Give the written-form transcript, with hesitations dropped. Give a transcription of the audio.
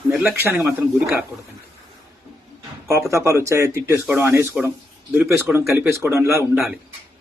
నిర్లక్ష్యానికి మాత్రం గురి కాకూడదండి. కోపతాపాలు వచ్చాయో తిట్టేసుకోవడం, అనేసుకోవడం, దులిపేసుకోవడం, కలిపేసుకోవడంలా ఉండాలి.